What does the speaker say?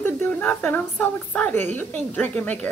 To do nothing. I'm so excited. You think drinking make it